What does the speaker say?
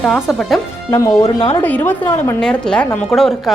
ஆசைப்பட்டு நம்ம ஒரு நாளோட 24 மணி நேரத்தில் நம்ம கூட ஒரு